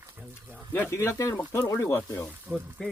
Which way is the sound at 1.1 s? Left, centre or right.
Left.